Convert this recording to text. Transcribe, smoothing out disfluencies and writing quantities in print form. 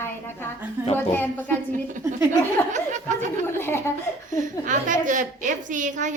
นะคะ ครับผม ตัวแทนประกันชีวิต ก็จะดูแล เอาถ้าเกิด FC เขา